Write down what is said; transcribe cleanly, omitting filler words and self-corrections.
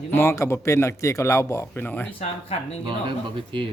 หมอก็บ่เป็นดอก เจ๊เกาเหลาบอกพี่น้องเอ้ย มีสามขั้นหนึ่งอยู่เนาะ บ่ได้ บ่วิธี